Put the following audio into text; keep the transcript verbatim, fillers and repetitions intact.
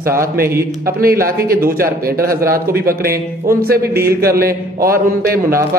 साथ में ही अपने इलाके के दो चार पेंटर हजरात को भी पकड़ें, उनसे भी डील कर लें और उन पे मुनाफा।